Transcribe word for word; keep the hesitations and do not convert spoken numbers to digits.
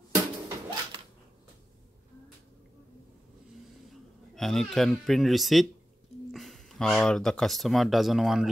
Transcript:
And you can print receipt, or the customer doesn't want.